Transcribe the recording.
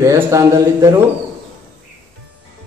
ವ್ಯಯಸ್ಥಾನದಲ್ಲಿದ್ದರೂ.